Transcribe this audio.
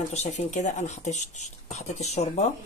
انتوا شايفين كده أنا حطيت الشوربة.